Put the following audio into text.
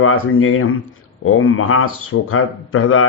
వాసిన్యై నమః. ఓం మహాసుఖప్రదాయ.